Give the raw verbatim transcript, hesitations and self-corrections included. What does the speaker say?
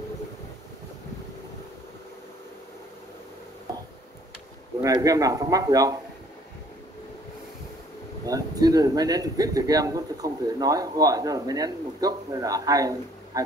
Chỗ này các em nào thắc mắc gì không? Đấy, chứ thì máy nén trực tiếp thì các em có không thể nói gọi đó là máy nén một cấp hay là hai hai.